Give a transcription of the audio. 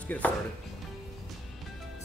Let's get it started.